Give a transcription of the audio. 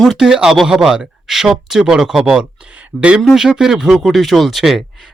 মুহূর্তে আবহাওয়ার সবচেয়ে বড় খবর, নিম্নচাপের ভ্রুকুটি চলছে।